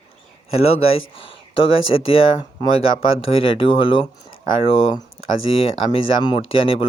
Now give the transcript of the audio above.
Hello guys, তো guys, এতিয়া মই গা পা ধুই ৰেডিও হ'লোঁ আৰু আজি আমি যাম মূৰ্তি আনিবলৈ।